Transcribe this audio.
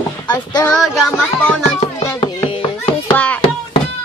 I still got my phone on the flat.